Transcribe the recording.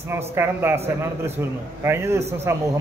നമസ്കാരം, ദാസനാണ് തൃശ്ശൂരിൽ നിന്ന്. കഴിഞ്ഞ ദിവസം സമൂഹ